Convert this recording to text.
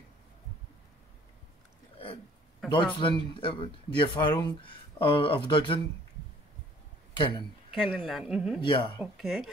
Deutschland, die Erfahrung auf Deutschland kennen. Kennenlernen. Mhm. Ja. Okay.